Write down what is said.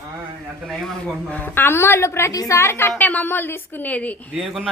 ఎంత నయం అనుకుంటున్నావు? అమ్మోళ్ళు ప్రతిసారి కట్టే మమ్మల్ని తీసుకునేది. దీనికున్న.